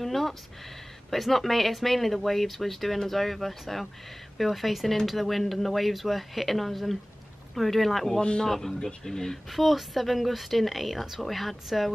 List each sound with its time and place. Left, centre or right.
0.0 s a sound: centre
1.1 s speech: centre
9.5 s speech: centre